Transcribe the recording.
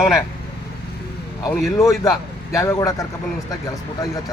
ಅವನು ಎಲ್ಲೋ ಇದ್ದ, ದೇವೇಗೌಡ ಕರ್ಕೊಬಂದು ನಿಲ್ಲಿಸ್ದಾಗ ಗೆಲ್ಸ್ಬಿಟ್ಟ. ಈಗ.